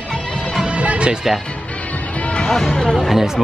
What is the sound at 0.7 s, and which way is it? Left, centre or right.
Music, right.